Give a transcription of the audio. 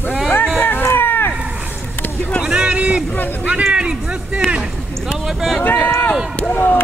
Back, back, back! Run at him! Run at him! First in! Get all the way back. Down!